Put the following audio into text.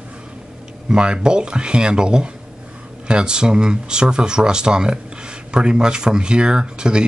My bolt handle had some surface rust on it, pretty much from here to the